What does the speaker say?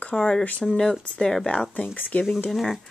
Card or some notes there about Thanksgiving dinner.